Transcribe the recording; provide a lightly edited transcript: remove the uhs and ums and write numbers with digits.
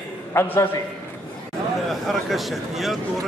أمزازي. الحركة الشعبية.